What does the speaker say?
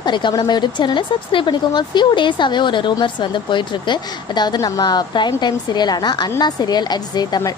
மறக்காம நம்ம யூடியூப் சேனலை சப்ஸ்கிரைப் பண்ணிக்கோங்க. ஃபியூ டேஸாகவே ஒரு ரூமர்ஸ் வந்து போயிட்டுருக்கு. அதாவது நம்ம prime time சீரியலான Anna serial at Zee Tamil.